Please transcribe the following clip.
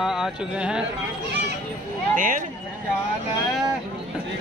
आ चुके हैं। क्या हाल है?